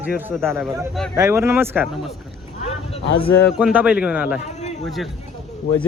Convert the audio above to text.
वजीर सुद्धा आलाय बघा. ड्रायव्हर नमस्कार. नमस्कार. आज कोणता बैल घेऊन आलाय? वजीर. वजीर.